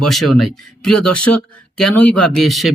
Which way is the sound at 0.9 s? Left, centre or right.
Left.